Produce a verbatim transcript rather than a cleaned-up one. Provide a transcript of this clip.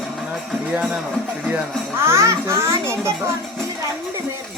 പിടിയാന, പിടിയാന. ചെറിയ ചെറിയ കൊമ്പുണ്ട്. രണ്ട് പേരുണ്ട്.